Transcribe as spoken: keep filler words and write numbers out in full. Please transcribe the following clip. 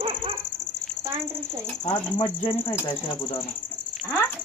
पांढरच आहे. आज मज्जाने खायचा आहे साबुदाणा. हा.